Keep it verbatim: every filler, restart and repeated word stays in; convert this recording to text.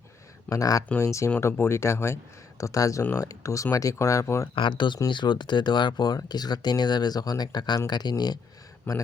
মানে আট নয় ইঞ্চির মতো বড়িটা হয়। তো তার জন্য তুষ মাটি করার পর আট দশ মিনিট রোদ্দুরে দেওয়ার পর কিছুটা টেনে যাবে যখন একটা কামকাঠি নিয়ে মানে।